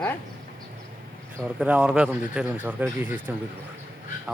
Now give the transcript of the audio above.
হ্যাঁ? সরকারে আমার বেতন দিতে পারবেন, সরকার কি সিস্টেম করবো?